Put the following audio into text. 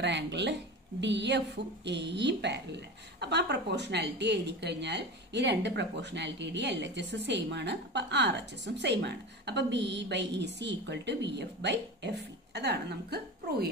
ട്രയാങ്കിളിൽ DFും AEയും parallel. അപ്പോൾ ആ proportionality എഴുതി കഴിഞ്ഞാൽ ഈ രണ്ട് പ്രൊപ്പോർഷണാലിറ്റിയുടെ LHS same ആണ്, അപ്പോൾ RHSും സെയിം ആണ്. അപ്പോൾ BE by EC equal to BF by FE. അതാണ് നമുക്ക് പ്രൂവ്.